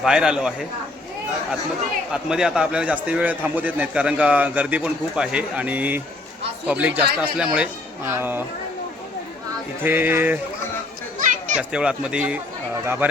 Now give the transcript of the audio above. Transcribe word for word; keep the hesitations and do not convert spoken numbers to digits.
बाहेर आलो आहे. आतमध्ये आतमध्ये आता आपल्याला जास्त वेळ थांबू देत नाहीत, कारण का गर्दी पण खूप आहे आणि पब्लिक जास्त असल्यामुळे अ, इथे जास्त वेळ आतमध्ये अ, गाभाऱ्यात.